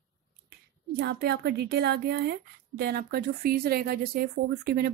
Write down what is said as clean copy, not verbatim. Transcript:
यहाँ पे आपका डिटेल आ गया है। Then आपका जो फीस रहेगा, जैसे 450 मैंने।